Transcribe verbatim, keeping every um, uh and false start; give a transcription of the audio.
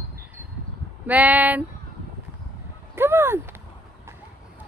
Ben! Come on!